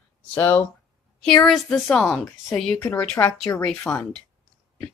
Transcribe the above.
So here is the song, so you can retract your refund.